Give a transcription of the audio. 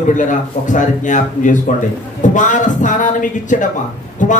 బిడ్డలారా, ఒకసారి జ్ఞాపకం చేసుకోండి. కుమార స్థానాన్ని మీకు ఇచ్చాడమ్మా. కుమార.